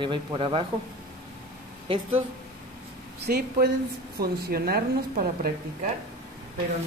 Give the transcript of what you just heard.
Arriba y por abajo. Estos sí pueden funcionarnos para practicar, pero